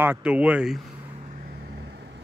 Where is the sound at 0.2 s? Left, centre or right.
Centre.